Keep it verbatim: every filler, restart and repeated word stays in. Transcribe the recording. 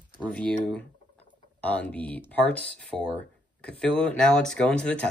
Review on the parts for Cthulhu. Now let's go into the test.